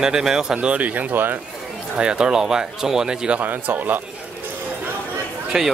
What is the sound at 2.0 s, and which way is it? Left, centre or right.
Speech, centre.